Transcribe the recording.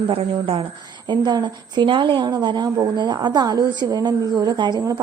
പറഞ്ഞുകൊണ്ടാണ്. എന്താണ്, ഫിനാലെയാണ് വരാൻ പോകുന്നത്, അതാലോചിച്ച് വേണം നീ ഓരോ കാര്യങ്ങൾ.